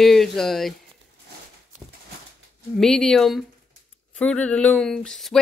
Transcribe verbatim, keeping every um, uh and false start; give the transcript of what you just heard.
Here's a medium Fruit of the Loom sweat.